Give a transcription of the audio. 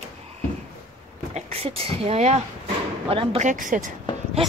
Exit, ja. Oder ein Brexit.